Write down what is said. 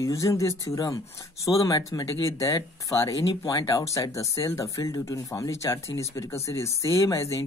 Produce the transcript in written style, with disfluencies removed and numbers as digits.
Using this theorem, show the mathematically that for any point outside the shell, the field due to uniformly charged thin spherical shell is same as the.